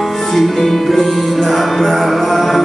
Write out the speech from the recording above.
Se inclina pra lá.